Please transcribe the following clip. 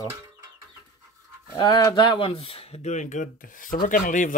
That one's doing good. So we're going to leave